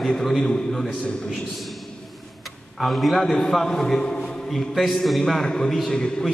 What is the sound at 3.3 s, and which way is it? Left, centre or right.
A man's voice, centre.